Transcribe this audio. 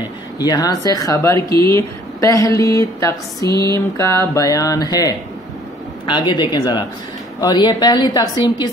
यहाँ से खबर की पहली तकसीम का बयान है। आगे देखें ज़रा, और ये पहली तकसीम किस